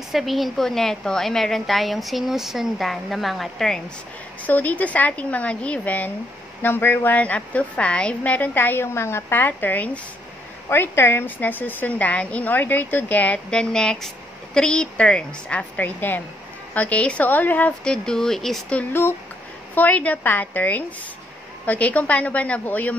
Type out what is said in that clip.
Sabihin po neto ay meron tayong sinusundan na mga terms. So, dito sa ating mga given, number 1 up to 5, meron tayong mga patterns or terms na susundan in order to get the next 3 terms after them. Okay, so all we have to do is to look for the patterns. Okay, kung paano ba nabuo yung